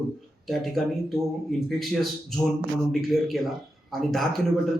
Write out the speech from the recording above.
त्या ठिकाणी तो इन्फेक्शियस झोन म्हणून डिक्लेअर केला आणि 10 किलोमीटर.